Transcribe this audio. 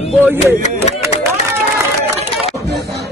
Boye.